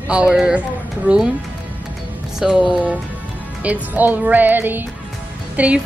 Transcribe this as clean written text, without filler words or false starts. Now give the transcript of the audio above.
Our room. So, it's already 3.